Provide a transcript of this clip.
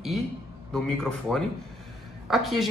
e do microfone. Aqui a